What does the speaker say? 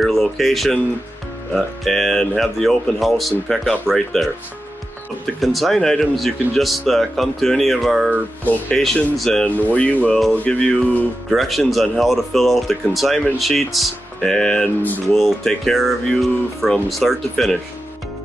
Your location and have the open house and pick up right there. To consign items, you can just come to any of our locations and we will give you directions on how to fill out the consignment sheets, and we'll take care of you from start to finish.